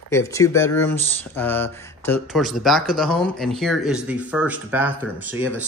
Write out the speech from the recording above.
We have two bedrooms towards the back of the home, and here is the first bathroom. So you have a